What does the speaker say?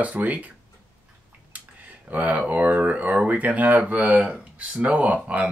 Week, or we can have snow